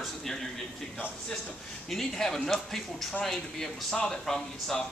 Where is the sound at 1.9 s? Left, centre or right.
Centre.